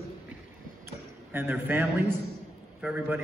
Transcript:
And their families. If everybody